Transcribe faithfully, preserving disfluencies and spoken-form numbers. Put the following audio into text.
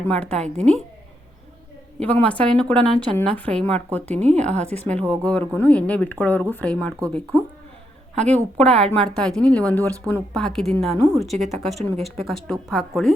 ಮಾಡ್ತಾ ಇದ್ದೀನಿ. ಇವಾಗ ಮಸಾಲೆನೂ ಕೂಡ ನಾನು ಚೆನ್ನಾಗಿ ಫ್ರೈ ಮಾಡ್ಕೋತೀನಿ. ಹಸಿ ಸ್ಮೆಲ್ ಹೋಗೋವರೆಗೂ, ಎಣ್ಣೆ ಬಿಟ್ಕೊಳ್ಳೋವರೆಗೂ ಫ್ರೈ ಮಾಡ್ಕೋಬೇಕು. ಹಾಗೆ ಉಪ್ಪು ಕೂಡ ಆ್ಯಡ್ ಮಾಡ್ತಾ ಇದ್ದೀನಿ. ಇಲ್ಲಿ ಒಂದೂವರೆ ಸ್ಪೂನ್ ಉಪ್ಪು ಹಾಕಿದ್ದೀನಿ ನಾನು. ರುಚಿಗೆ ತಕ್ಕಷ್ಟು ನಿಮಗೆ ಎಷ್ಟು ಬೇಕು ಅಷ್ಟು ಉಪ್ಪು ಹಾಕ್ಕೊಳ್ಳಿ.